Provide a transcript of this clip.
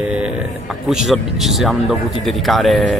A cui ci siamo dovuti dedicare.